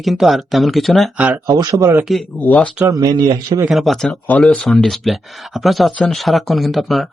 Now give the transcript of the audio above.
কিন্তু আর তেমন কিছু নয়। আর অবশ্য বলে রাখি, ওয়াচটার মেন ইয়ে হিসেবে এখানে পাচ্ছেন always on display. আপনারা চাচ্ছেন সারাক্ষণ কিন্তু আপনার